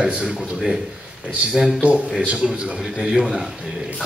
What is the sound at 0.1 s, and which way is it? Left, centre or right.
Speech, right.